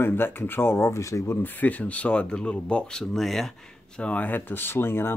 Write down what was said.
That controller obviously wouldn't fit inside the little box in there, so I had to sling it